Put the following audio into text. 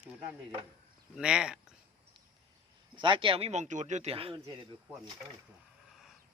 จูดน้ำนี่เด้ แน่ สระแก้วมีหม่องจูดอยู่เตี่ย มื้ออื่นสิได้ไปขวนไฟตัว